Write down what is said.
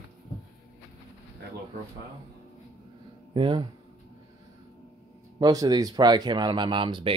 That low profile. Yeah. Most of these probably came out of my mom's basement.